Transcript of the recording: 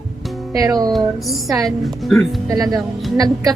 Pero minsan talagang nagka